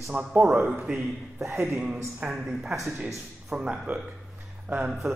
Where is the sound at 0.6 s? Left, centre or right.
Centre.